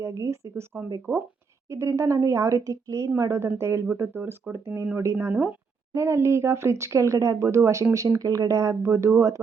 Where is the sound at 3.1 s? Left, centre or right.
Right.